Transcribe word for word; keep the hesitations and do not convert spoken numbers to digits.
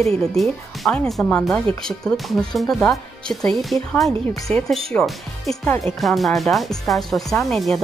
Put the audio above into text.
Değil, aynı zamanda yakışıklılık konusunda da çıtayı bir hayli yükseğe taşıyor. İster ekranlarda, ister sosyal medyada.